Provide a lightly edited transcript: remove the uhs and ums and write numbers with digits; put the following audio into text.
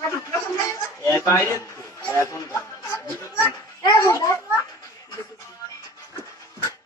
বাইরে। এখন।